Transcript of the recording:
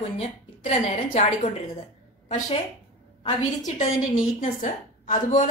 കുഞ്ഞ് ഇത്ര നേരം ചാടിക്കൊണ്ടിരുന്നത്. പക്ഷേ ആ വിരിച്ചിട്ടതിന്റെ നീറ്റ്നെസ് അതുപോലെ.